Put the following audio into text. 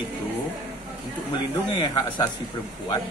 Itu untuk melindungi hak asasi perempuan.